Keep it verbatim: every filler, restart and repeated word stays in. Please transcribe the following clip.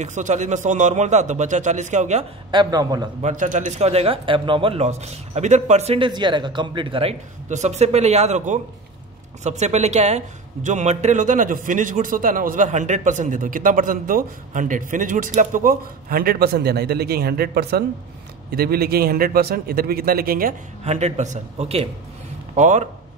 एक सौ चालीस में सौ नॉर्मल था तो बचा चालीस क्या हो गया, एबनॉर्मल लॉस। बचा चालीस क्या हो जाएगा, एबनॉर्मल लॉस। अब इधर परसेंटेज दिया रहेगा कंप्लीट का, राइट। तो सबसे पहले याद रखो, सबसे पहले क्या है, जो मटेरियल होता है ना, जो फिनिश गुड्स होता है ना, उस पर हंड्रेड परसेंट दे दो। कितना परसेंट दो, hundred. Finish goods के लिए आप लोग को हंड्रेड परसेंट देना। इधर लिखेंगे हंड्रेड परसेंट, इधर भी लिखेंगे हंड्रेड परसेंट, इधर भी कितना लिखेंगे hundred percent, okay. और।